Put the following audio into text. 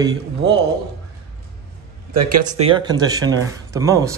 The wall that gets the air conditioner the most.